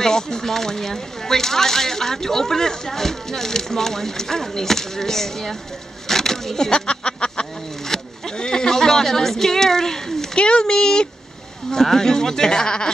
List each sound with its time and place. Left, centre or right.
0.0 s speech: centre
6.0 s a sound: centre
6.7 s speech: left
7.9 s a sound: centre
8.4 s speech: centre
10.3 s a child's voice: left